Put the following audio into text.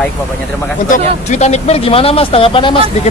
Baik pokoknya, terima kasih banyak. Untuk cuitan Nikmir gimana Mas tanggapannya Mas? Dikit.